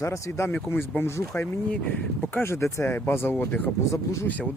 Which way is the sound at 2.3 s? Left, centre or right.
Left.